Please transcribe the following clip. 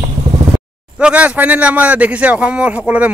তো guys, finally আমাৰ দেখিছে অসমৰ সকলোৰে।